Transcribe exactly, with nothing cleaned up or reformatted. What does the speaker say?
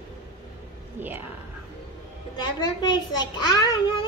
Yeah. The pepper is like, ah, I'm.